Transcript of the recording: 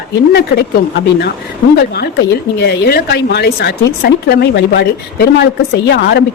என்ன கிடைக்கும் அப்படின்னா, உங்கள் வாழ்க்கையில் நீங்க ஏலக்காய் மாலை சாற்றி சனிக்கிழமை வழிபாடு பெருமாளுக்கு செய்ய ஆரம்பிக்கும்.